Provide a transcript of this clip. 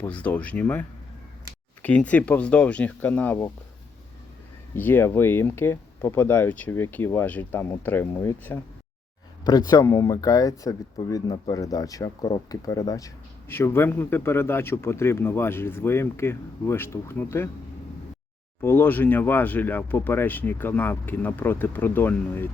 Повздовжніми. В кінці повздовжніх канавок є виїмки, попадаючи в які важіль там утримується. При цьому вмикається відповідна передача коробки передач. Щоб вимкнути передачу, потрібно важіль з виїмки виштовхнути. Положення важеля в поперечній канавці напроти продольної.